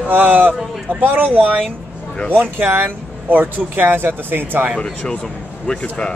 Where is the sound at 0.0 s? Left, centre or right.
Right.